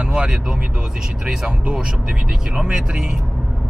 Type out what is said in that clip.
Ianuarie 2023 sau în 28.000 de kilometri.